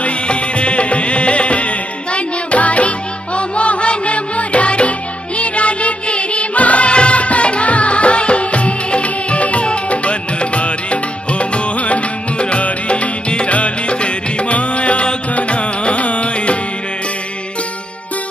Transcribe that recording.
रे। बनवारी ओ मोहन मुरारी, निराली तेरी माया कन्हाई रे। बनवारी ओ मोहन मुरारी, निराली तेरी माया कन्हाई रे।